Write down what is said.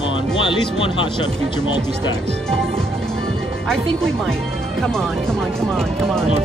On one, at least one hot shot feature multi-stacks. I think we might. Come on, come on, come on, come on. Come on.